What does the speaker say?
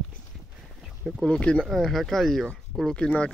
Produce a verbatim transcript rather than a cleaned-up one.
Eu coloquei na... Ah, já caiu, ó. Coloquei na